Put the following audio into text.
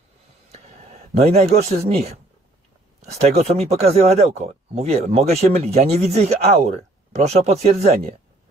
No i najgorszy z nich, z tego co mi pokazuje wahadełko, mówię, mogę się mylić, ja nie widzę ich aur. Proszę o potwierdzenie.